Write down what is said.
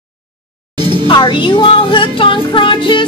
Are you all hooked on crotches?